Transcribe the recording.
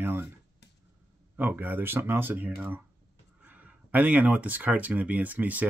Allen. Oh, God, there's something else in here now. I think I know what this card's going to be. It's going to be